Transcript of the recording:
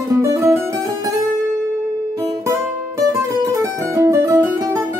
(no speech)